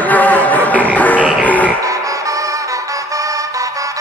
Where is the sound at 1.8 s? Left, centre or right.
Right.